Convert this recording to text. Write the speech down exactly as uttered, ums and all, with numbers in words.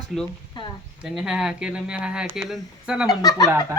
हसलो. हा. त्यांनी हा हा केलं, मी हा हा केलं, चला म्हणलं पुढं आता.